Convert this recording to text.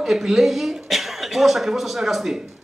Επιλέγει πώς ακριβώς θα συνεργαστεί.